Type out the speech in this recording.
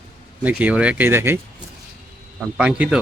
নাকি ওরা একাই দেখাই, কারণ পাখি তো।